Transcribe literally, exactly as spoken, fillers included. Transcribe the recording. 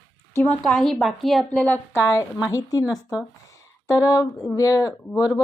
किंवा काही बाकी आपल्याला काय माहिती नसतं, तर वेळ बरोबर.